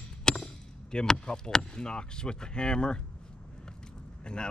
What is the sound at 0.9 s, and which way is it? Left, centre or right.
Speech, centre.